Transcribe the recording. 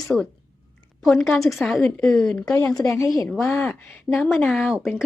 สุด ผลการศึกษาอื่น ๆ ก็ยังแสดงให้เห็นว่าน้ำมะนาวเป็น